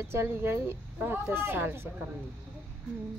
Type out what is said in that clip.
चली गई 5-10 साल से कम नहीं।